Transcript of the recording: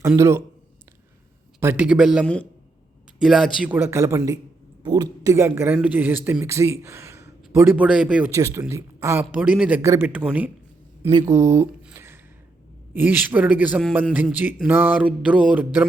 అందులో పటికి బెల్లము, ఇలాచీ కూడా కలపండి. పూర్తిగా గ్రైండ్ చేసేస్తే మిక్సీ పొడి పొడి అయిపోయి వచ్చేస్తుంది. ఆ పొడిని దగ్గర పెట్టుకొని మీకు ఈశ్వరుడికి సంబంధించి నా రుద్రో రుద్రం.